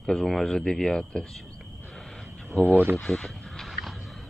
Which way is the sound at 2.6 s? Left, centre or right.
Right.